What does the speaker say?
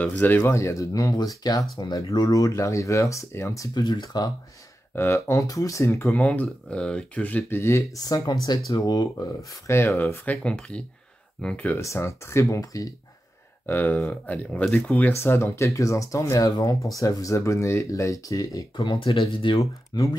Vous allez voir, il y a de nombreuses cartes, on a de l'holo, de la reverse et un petit peu d'ultra. En tout, c'est une commande que j'ai payée 57 € frais compris. Donc c'est un très bon prix. Allez, on va découvrir ça dans quelques instants, mais avant, pensez à vous abonner, liker et commenter la vidéo. N'oubliez